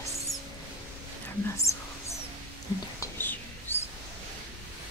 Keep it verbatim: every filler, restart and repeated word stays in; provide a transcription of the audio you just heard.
Our muscles and our tissues.